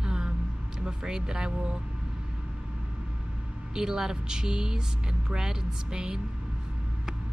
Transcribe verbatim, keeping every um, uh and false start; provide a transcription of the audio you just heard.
Um, I'm afraid that I will eat a lot of cheese and bread in Spain.